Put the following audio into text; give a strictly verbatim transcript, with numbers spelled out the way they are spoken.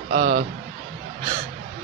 Uh.